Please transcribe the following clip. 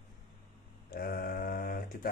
Kita